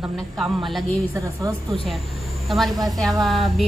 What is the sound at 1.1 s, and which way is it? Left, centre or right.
Speech, centre.